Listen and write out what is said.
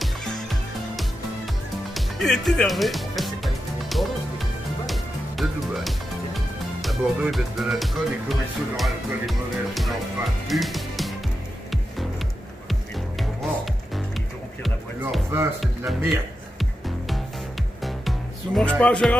Il est énervé. En fait, c'est pas les clients de Bordeaux, c'est les clients de Dubaï. De Dubaï. À Bordeaux, ils mettent de l'alcool et comme ils sont leur alcool est mauvais, leur vin pue. Tu comprends? Il veut remplir la boîte. Leur vin, c'est de la merde. Ne mange pas, Gérard.